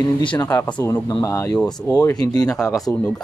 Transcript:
Hindi siya nakakasunog ng maayos or hindi nakakasunog.